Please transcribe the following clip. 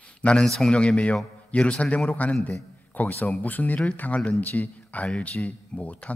나는 성령에 매여 예루살렘으로 가는데 거기서 무슨 일을 당할는지 알지 못하노라.